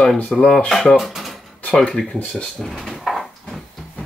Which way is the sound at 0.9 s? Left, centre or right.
Centre.